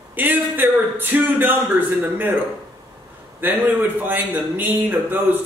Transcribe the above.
If there were two numbers in the middle, then we would find the mean of those